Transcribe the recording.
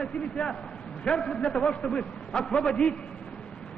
Приносили себя в жертву для того, чтобы освободить.